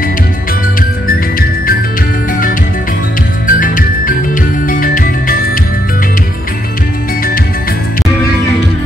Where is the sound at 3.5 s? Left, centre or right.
Left.